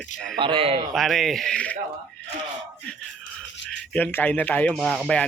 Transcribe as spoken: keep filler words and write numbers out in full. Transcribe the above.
Pare. Pare. Yan, kain na tayo mga kabayan.